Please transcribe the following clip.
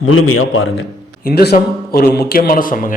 முழுமையாக பாருங்கள். இந்த சம் ஒரு முக்கியமான சம்முங்க.